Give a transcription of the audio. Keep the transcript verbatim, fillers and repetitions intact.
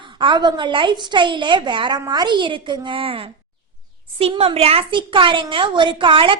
அவங்க லைஃப் ஸ்டைலே வேற மாதிரி இருக்குங்க. சிம்மம் ராசிக்காரங்க ஒரு கால.